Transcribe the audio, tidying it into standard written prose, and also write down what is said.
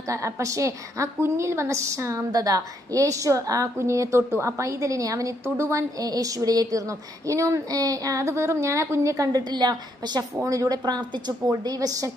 പക്ഷേ ആ കുഞ്ഞിൽ വന്ന ശാന്തത, യേശു ആ കുഞ്ഞിനെ തൊട്ടു, ആ പൈതലിനെ അവനെ തൊടുവാൻ യേശുവിടയെ തീർന്നു. ഇനിയും അത് വെറും ഞാൻ ആ കുഞ്ഞിനെ കണ്ടിട്ടില്ല, പക്ഷെ ഫോണിലൂടെ പ്രാർത്ഥിച്ചപ്പോൾ ദൈവശക്തി.